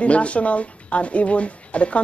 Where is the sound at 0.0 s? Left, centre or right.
Left.